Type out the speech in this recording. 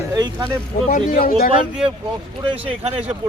এইখানে পুরো ভেঙে ওপার দিয়ে ক্রস করে এসে এখানে এসে।